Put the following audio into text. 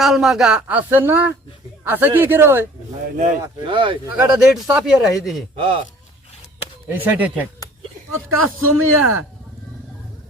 কালমাগা আছে না? আছে কি করে? টাকাটা দিয়ে একটু চাপিয়ে রাখি দিহি। এই সাইডে থাক। কাজ জমিয়া।